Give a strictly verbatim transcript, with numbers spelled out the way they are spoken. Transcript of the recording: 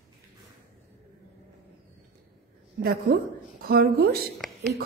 দেখো খরগোশ, এই।